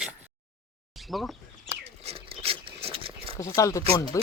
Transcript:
बघू कसं चालतं तोंड.